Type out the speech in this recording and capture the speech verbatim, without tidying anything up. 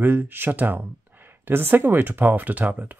Will shut down. There's a second way to power off the tablet.